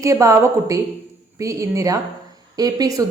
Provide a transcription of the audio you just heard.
K Bavakutty, P Indira, A P.